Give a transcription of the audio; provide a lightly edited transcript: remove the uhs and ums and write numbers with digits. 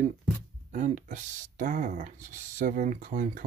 And a star. So 7 coin.